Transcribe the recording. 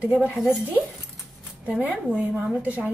جايبه الحاجات دي تمام وما عملتش عليها.